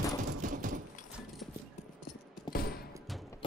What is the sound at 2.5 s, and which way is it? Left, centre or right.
Music, left.